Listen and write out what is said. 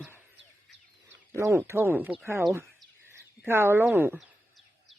ลงท่งภูเขา ภูเขาลง